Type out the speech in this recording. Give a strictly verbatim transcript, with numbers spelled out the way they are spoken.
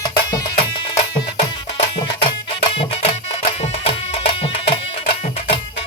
(no speech)